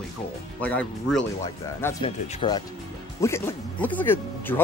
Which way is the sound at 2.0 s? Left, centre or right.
Centre.